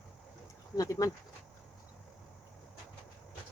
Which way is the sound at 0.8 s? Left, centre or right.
Left.